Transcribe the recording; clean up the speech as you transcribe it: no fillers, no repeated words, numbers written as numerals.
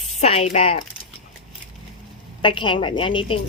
ใส่แบบ ตะแคงแบบนี้นิดนึง